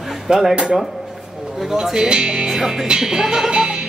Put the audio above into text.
得你繼續。對歌詞。